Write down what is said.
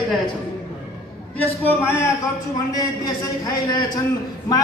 रहेछन्। देशको माया गर्छु भन्ने देशै खाइरहेछन्।